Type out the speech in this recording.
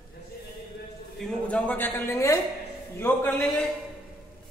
तीनों भुजाओं का क्या कर लेंगे, योग कर लेंगे।